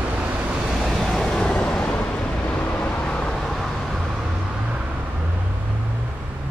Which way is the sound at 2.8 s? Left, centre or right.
Centre.